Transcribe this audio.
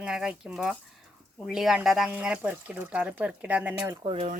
ഇങ്ങനെ കഴിക്കുമ്പോൾ ഉള്ളി കണ്ടത് അങ്ങനെ പെറുക്കിടും കേട്ടോ. അത് പെറുക്കിടാൻ തന്നെ ഓൽക്ക് ഒഴിവ്.